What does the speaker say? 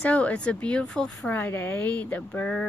So it's a beautiful Friday. The birds.